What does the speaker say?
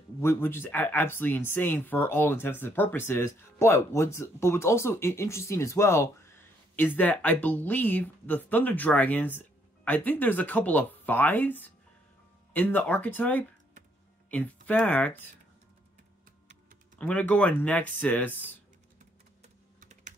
Which is absolutely insane for all intents and purposes. But what's also interesting as well is that I believe the Thunder Dragons, I think there's a couple of fives in the archetype. In fact, I'm going to go on Nexus.